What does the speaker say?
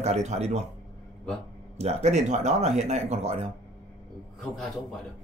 Cả điện thoại đi luôn. Vâng. Dạ, cái điện thoại đó là hiện nay anh còn gọi được không? Không, hai số không gọi được.